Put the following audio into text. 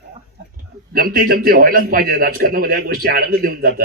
गमती जमती व्हायलाच पाहिजे. राजकारणामध्ये या गोष्टी आनंद देऊन जातात.